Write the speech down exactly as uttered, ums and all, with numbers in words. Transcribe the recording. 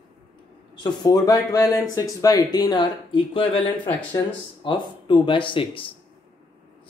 So four by twelve and six by eighteen are equivalent fractions of two by six.